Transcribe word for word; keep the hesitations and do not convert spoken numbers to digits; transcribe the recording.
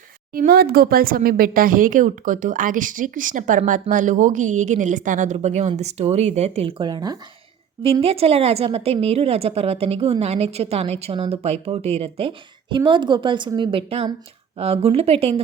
ಹಿಮವದ್ ಗೋಪಾಲ ಸ್ವಾಮಿ ಬೆಟ್ಟ ಹೇಗೆ ಹುಟ್ಕೋತು, ಹಾಗೆ ಶ್ರೀಕೃಷ್ಣ ಪರಮಾತ್ಮ ಅಲ್ಲಿ ಹೋಗಿ ಹೇಗೆ ನೆಲೆಸ್ತಾನ, ಅದ್ರ ಬಗ್ಗೆ ಒಂದು ಸ್ಟೋರಿ ಇದೆ, ತಿಳ್ಕೊಳ್ಳೋಣ. ವಿಂಧ್ಯಾಚಲ ರಾಜ ಮತ್ತು ಮೇರು ರಾಜ ಪರ್ವತನಿಗೂ ನಾನೆಚ್ಚು ತಾನೆಚ್ಚು ಅನ್ನೋ ಒಂದು ಪೈಪೋಟಿ ಇರುತ್ತೆ. ಹಿಮವದ್ ಗೋಪಾಲ ಸ್ವಾಮಿ ಬೆಟ್ಟ ಗುಂಡ್ಲುಪೇಟೆಯಿಂದ.